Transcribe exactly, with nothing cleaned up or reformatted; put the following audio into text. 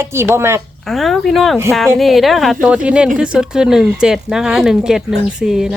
กี้บ่มัก อ้าวพี่น้องตามนี่เด้อค่ะ ตัวที่เน้นที่สุดคือหนึ่งเจ็ดนะคะหนึ่งเจ็ดหนึ่งสี่นะ